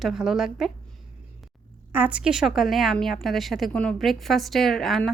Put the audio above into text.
ভালো লাগবে। আজকে সকালে আমি আপনাদের সাথে কোনো ব্রেকফাস্টের।